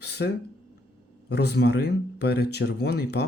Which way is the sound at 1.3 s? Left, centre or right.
Left.